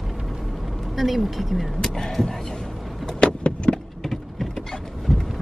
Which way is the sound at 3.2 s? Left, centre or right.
Left.